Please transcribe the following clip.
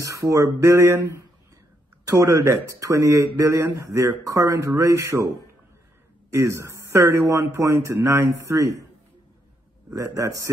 4 billion. Total debt, 28 billion. Their current ratio is 31.93. Let that sit.